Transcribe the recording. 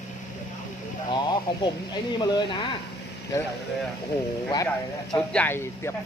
อ๋อ ของผมไอ้นี่มาเลยนะเดี๋ยว โอ้โหแว็บชุดใหญ่เสียบ